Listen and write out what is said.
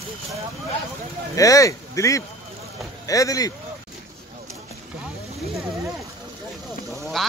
ए Dilip, ए Dilip.